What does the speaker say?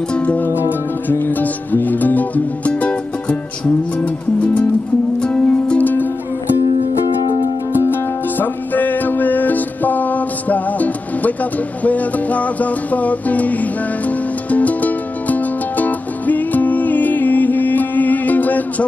Know dreams really do come true. Someday I wish upon a star, wake up where the clouds are far behind me. When